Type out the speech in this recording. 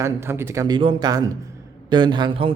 ทำกิจกรรมดีร่วมกัน เดินทางท่อง